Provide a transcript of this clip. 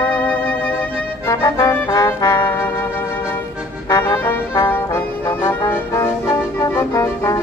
(no speech)